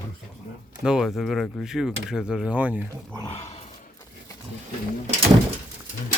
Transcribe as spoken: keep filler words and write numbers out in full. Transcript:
Давай, забирай ключі, виключай зажигання.